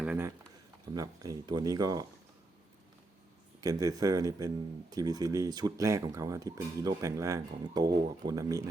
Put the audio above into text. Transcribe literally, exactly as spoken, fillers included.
แล้วนะสำหรับไอ้ตัวนี้ก็ เกนเซเซอร์นี่เป็นทีวีซีรีส์ชุดแรกของเขาที่เป็นฮีโร่แปลงร่างของโตโฮกับโคนามินะ。